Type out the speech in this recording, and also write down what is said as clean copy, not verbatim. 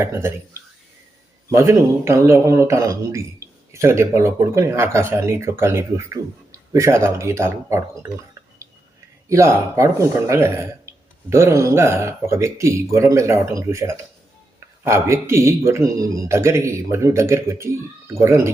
ఘటన జరిగింది. మజ్ను తన లోకంలో తను ఉండి ఇసుక దిబ్బల్లో పడుకొని ఆకాశాన్ని చుక్కల్ని చూస్తూ విషాదాల గీతాలు పాడుకుంటూ ఉన్నాడు. ఇలా పాడుకుంటుండగా దూరంగా ఒక వ్యక్తి గుర్రం మీద రావటం చూశాడు అతను. ఆ వ్యక్తి గుర్రం దగ్గరికి, మజ్ను దగ్గరికి వచ్చి గుర్రం దిగి.